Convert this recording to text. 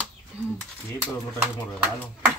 Sí, pero no trajimos regalo.